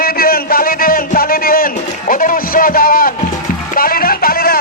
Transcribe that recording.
দিন, তালি দিন, তালি দিন, ওদের উৎসাহ জাগান, তালি দেন, তালি দেন।